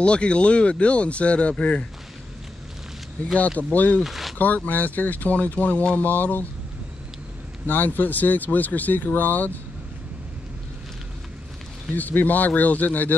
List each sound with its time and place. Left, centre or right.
0.0 s speech: left
3.3 s speech: left
4.0 s a sound: centre
4.4 s speech: left
7.6 s speech: left
11.9 s speech: left